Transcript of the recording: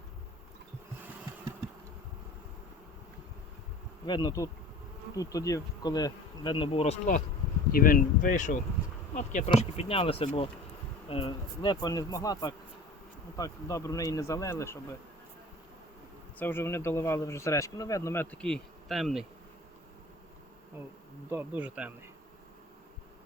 Видно, тут тоді, коли видно був розплод і він вийшов, матки трошки піднялися, бо липа не змогла так, ну, так добре в неї не залили, щоб це вже вони доливали вже сережки. Ну, видно, мед такий темний. Ну, дуже темний.